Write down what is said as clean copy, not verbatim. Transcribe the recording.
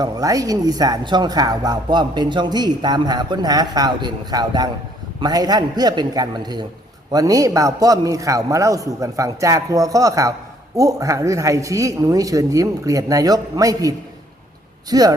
ช่องไลฟ์อินอีสานช่องข่าวบ่าวป้อมเป็นช่องที่ตามหาค้นหาข่าวเด่นข่าวดัง มาให้ท่านเพื่อเป็นการบันเทิง วันนี้บ่าวป้อมมีข่าวมาเล่าสู่กันฟังจากหัวข้อข่าว อุหฤทัยชี้นุ้ยเชิญยิ้มเกลียดนายกไม่ผิด เชื่อ